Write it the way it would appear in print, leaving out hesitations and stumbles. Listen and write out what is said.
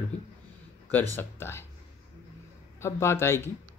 भी कर सकता है। अब बात आएगी।